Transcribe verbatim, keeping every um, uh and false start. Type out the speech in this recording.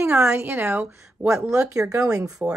On, you know, what look you're going for.